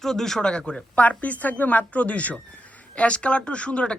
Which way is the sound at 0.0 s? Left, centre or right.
Centre.